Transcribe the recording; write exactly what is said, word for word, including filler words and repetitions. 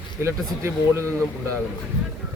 Electricity ബോർഡിൽ നിന്നും ഉണ്ടാകുന്നത്.